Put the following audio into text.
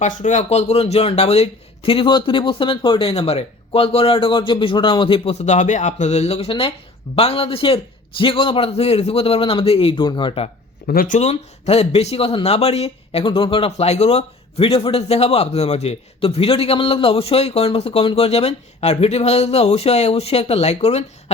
500 টাকা। কল করুন 01883444748 নাম্বারে। কল করে অর্ডার করে 24 ঘন্টার মধ্যেই পৌঁছে দেওয়া হবে আপনাদের লোকেশনে। বাংলাদেশের যে কোনো প্রান্ত থেকে রিসিভ করতে পারবেন আমাদের এই ড্রোন ক্যামেরাটা। মানে চলুন তাহলে বেশি কথা না বাড়িয়ে এখন ড্রোন ক্যামেরাটা ফ্লাই করবো, ভিডিও ফুটেজ দেখাবো আপনাদের মাঝে। তো ভিডিওটি কেমন লাগলো অবশ্যই কমেন্ট বক্সে কমেন্ট করে যাবেন, আর ভিডিওটি ভালো লাগলে অবশ্যই অবশ্যই একটা লাইক করবেন।